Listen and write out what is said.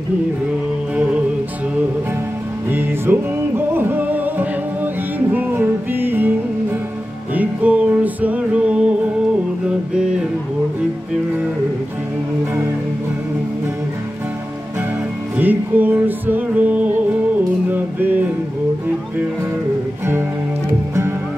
Ikor saro na ben bor ipir king. Ikor saro na ben bor ipir king.